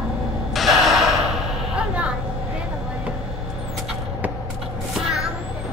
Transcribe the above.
Oh no.